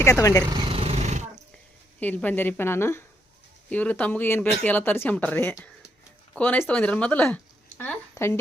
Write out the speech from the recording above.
ತಗೊಂಡಿರಿ. ಇಲ್ಲಿ ಬಂದೆ ನಾನು. ಇವರು ತಮ್ಗೆ ಏನು ಬೇಕು ಎಲ್ಲ ತರಿಸ್ಕೊಂಬಿಟ್ಟಾರ್ರಿ. ಕೋನ್ ಐಸ್ ತೊಗೊಂಡಿರ ಮೊದಲು. ಥಂಡಿ.